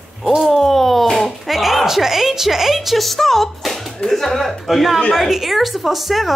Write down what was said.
Oh, hey, eentje, eentje, eentje, stop. Dit is echt leuk. Oké, nou, maar die eerste van Serra.